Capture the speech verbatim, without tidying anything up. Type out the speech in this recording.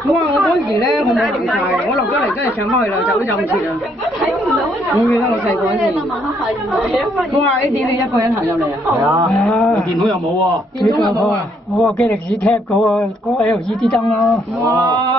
哇！我嗰時咧，我冇行晒，我落咗嚟真係上翻去啦，走都走唔切啊！睇唔到。我記得我細個嗰時，哇！呢啲你一個人行入嚟啊？係啊，電筒又冇喎。電筒又冇啊！我個機歷史貼嗰個嗰個 L E D 燈咯。哇！